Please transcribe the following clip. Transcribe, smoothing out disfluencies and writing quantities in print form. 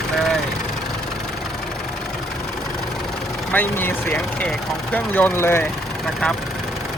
เลย ไม่มีเสียงเอกของเครื่องยนต์เลยนะครับ